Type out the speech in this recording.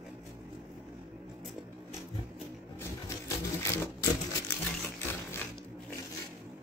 (no speech)